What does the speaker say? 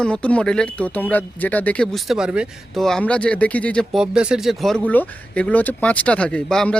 নতুন মডেলের, তো তোমরা যেটা দেখে বুঝতে পারবে। তো আমরা যে দেখি যে পপ বেসের যে ঘরগুলো, এগুলো হচ্ছে 5টা থাকে, বা আমরা।